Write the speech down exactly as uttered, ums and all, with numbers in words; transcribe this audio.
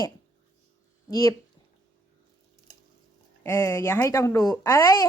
หยิบ เออ อย่าให้ต้องดู เอ้ย